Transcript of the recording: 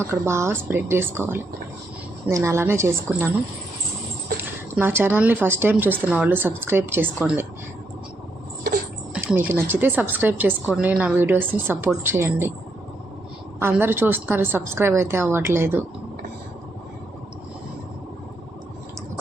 అక్కడ బాగా స్ప్రెడ్ చేసుకోవాలి. నేను అలానే చేసుకున్నాను. నా ఛానల్ని ఫస్ట్ టైం చూస్తున్న వాళ్ళు సబ్స్క్రైబ్ చేసుకోండి. మీకు నచ్చితే సబ్స్క్రైబ్ చేసుకోండి, నా వీడియోస్ని సపోర్ట్ చేయండి. అందరూ చూస్తున్నారు, సబ్స్క్రైబ్ అయితే అవ్వట్లేదు.